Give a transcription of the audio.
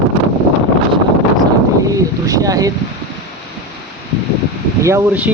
शहर परिसरातील ही दृश्य आहेत. यावर्षी.